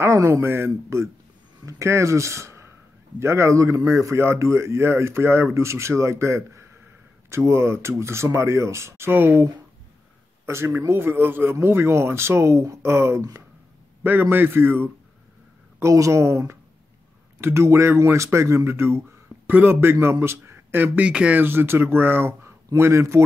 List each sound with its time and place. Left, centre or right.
0.0 s speech: right
10.4 s speech: right
14.3 s speech: right
15.8 s speech: right; by 21.4 s centre
21.4 s speech: right